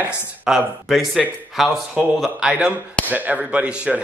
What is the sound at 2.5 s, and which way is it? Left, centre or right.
Speech, centre.